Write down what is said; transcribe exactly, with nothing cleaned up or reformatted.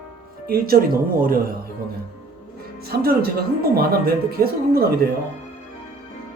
일 절이 너무 어려워요, 이거는. 삼 절은 제가 흥분만 하면 되는데 계속 흥분하게 돼요.